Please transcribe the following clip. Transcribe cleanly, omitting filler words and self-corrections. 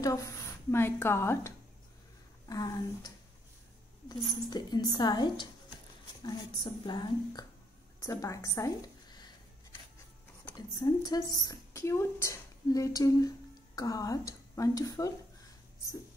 Of my card, and this is the inside, and it's a blank, it's a back side. Isn't this cute little card? Wonderful. So